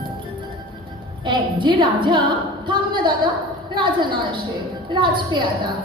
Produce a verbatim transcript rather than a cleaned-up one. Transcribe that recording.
এক যে রাজা। থাম না দাদা, রাজা না আসে, রাজপেয়াদা।